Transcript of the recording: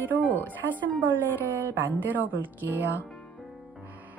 로 사슴벌레를 만들어 볼게요.